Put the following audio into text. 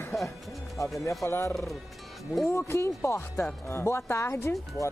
Aprendi a falar muito. O que importa? Boa tarde. Boa.